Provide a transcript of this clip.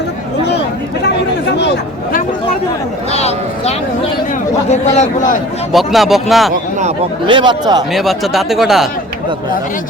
বকনা বকনা। মেয়ে বাচ্চা। মেয়ে বাচ্চা। দাঁতে কটা?